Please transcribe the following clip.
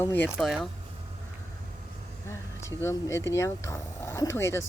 너무 예뻐요. 지금 애들이 그냥 통통해졌어요.